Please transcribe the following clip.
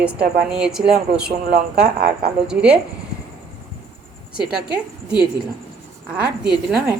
পেস্টটা বানিয়েছিলাম রসুন, লঙ্কা আর কালো জিরে, সেটাকে দিয়ে দিলাম। আর দিয়ে দিলাম।